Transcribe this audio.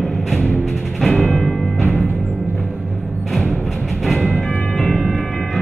(no speech)